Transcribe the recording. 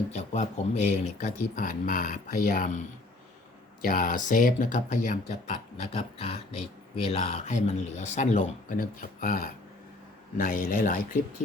จากว่าผมเองเนี่ยก็ที่ผ่านมาพยายาม จะ save นะครับพยายามจะตัดนะครับนะในเวลาให้มันเหลือสั้นลงก็เนื่องจากว่า ในหลาย ๆ คลิปที่